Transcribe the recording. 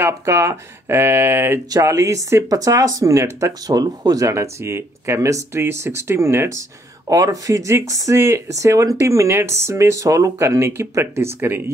आपका 40 से 50 मिनट तक सॉल्व हो जाना चाहिए। केमिस्ट्री 60 मिनट्स और फिजिक्स 70 मिनट्स में सॉल्व करने की प्रैक्टिस करें।